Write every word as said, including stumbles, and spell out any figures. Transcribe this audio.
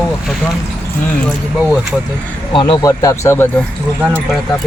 વખત હમ. બહુ વખત. કોનો પ્રતાપ છે બધો. ગોગાનો પ્રતાપ.